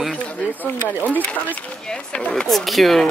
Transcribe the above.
It's cute.